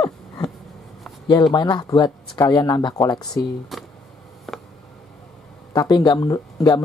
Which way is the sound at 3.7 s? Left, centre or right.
Centre.